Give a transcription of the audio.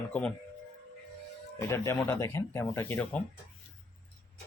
Common. এটার ডেমোটা দেখেন, ডেমোটা কীরকম।